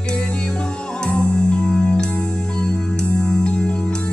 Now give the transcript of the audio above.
Anymore.